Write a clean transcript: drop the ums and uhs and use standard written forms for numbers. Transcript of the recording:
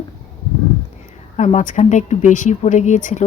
আর মাঝখানটা একটু বেশি পড়ে গিয়েছিল।